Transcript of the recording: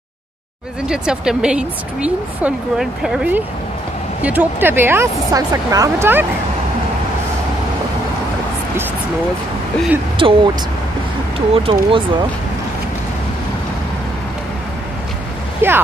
Wir sind jetzt hier auf der Main Street von Grand Prairie. Hier tobt der Bär, es ist Samstagnachmittag. Es ist nichts los. Tot. Tote Hose. Ja.